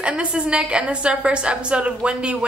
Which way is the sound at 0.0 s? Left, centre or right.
Right.